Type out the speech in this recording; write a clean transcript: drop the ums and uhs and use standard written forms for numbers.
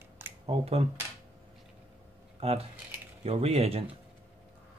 Open, add your reagent.